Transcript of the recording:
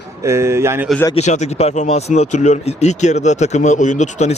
Yani özellikle geçen haftaki performansını hatırlıyorum. İlk yarıda takımı oyunda tutan.